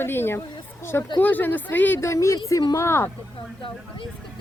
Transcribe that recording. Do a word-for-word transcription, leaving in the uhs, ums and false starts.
Поколінням, щоб кожен у своїй домівці мав. Да, українська.